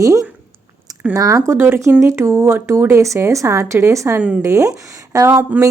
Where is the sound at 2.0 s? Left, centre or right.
Right.